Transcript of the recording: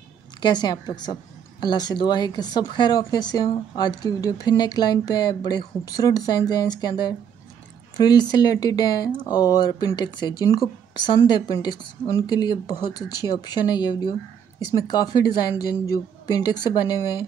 कैसे हैं आप लोग सब? अल्लाह से दुआ है कि सब खैर आफ़ियत से हों। आज की वीडियो फिर नेक लाइन पे है, बड़े खूबसूरत डिज़ाइन हैं इसके अंदर, फ्रिल से रिलेटेड हैं और पिंटेक्स से। जिनको पसंद है पिंटेक्स उनके लिए बहुत अच्छी ऑप्शन है ये वीडियो। इसमें काफ़ी डिज़ाइन जो पिंटेक्स से बने हुए हैं।